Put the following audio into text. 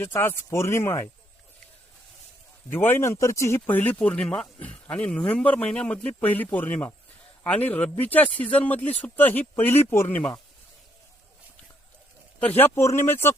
आज पौर्णिमा आहे. दिवाळीनंतरची ही पहिली पौर्णिमा आणि नोव्हेंबर महिन्यामधली पहिली पौर्णिमा आणि रब्बीच्या सीझनमधली सुद्धा ही पहिली पौर्णिमा. तर ह्या पौर्णिमेचं